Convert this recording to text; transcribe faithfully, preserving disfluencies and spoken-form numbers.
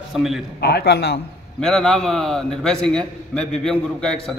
सम्मिलित हो। आपका नाम? मेरा नाम निर्भय सिंह है, मैं बीबीएम ग्रुप का एक सदस्य।